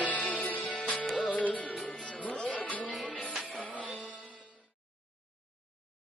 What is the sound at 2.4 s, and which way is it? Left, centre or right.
Music, left.